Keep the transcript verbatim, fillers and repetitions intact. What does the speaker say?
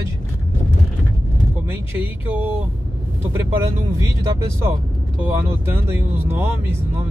Comente aí que eu tô preparando um vídeo, tá, pessoal? Tô anotando aí uns nomes, o nome.